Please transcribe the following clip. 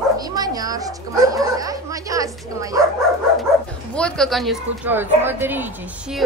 И маняшечка моя, да, и маняшечка моя. Вот как они скучают, смотрите, все.